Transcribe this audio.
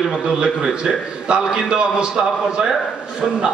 মধ্যে উল্লেখ রয়েছে তালকিন দেওয়া মুস্তাহাব পর্যায়ে সুন্নাহ।